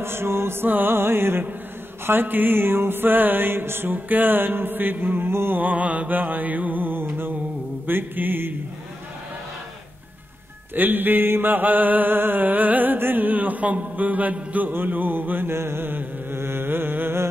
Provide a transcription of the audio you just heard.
شو صاير حكي وفايق شو كان في دموع بعيونه وبكي. تقلي معاد الحب بده قلوبنا.